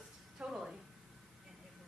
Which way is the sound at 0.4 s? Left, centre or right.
Centre.